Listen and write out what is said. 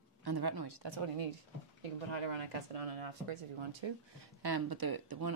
And the retinoid, that's all you need. You can put hyaluronic acid on it afterwards if you want to. But the one